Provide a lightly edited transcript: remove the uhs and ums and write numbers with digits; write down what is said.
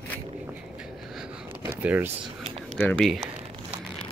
Like there's gonna be